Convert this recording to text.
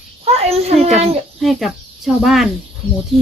พ่อเอ็มทำงานอยู่ ให้กับชาวบ้านหมู่ที่